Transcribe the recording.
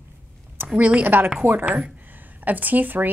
Really about a quarter of T3.